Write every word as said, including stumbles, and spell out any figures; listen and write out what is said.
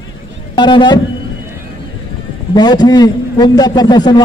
बारह रन, बहुत ही उम्दा प्रदर्शन।